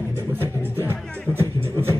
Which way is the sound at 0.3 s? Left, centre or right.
Right.